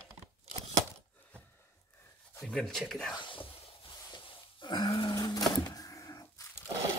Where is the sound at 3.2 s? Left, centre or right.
Left.